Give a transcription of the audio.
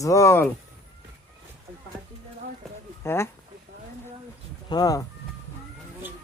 জল। হ্যাঁ হ্যাঁ।